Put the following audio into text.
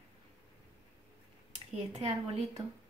Y este arbolito.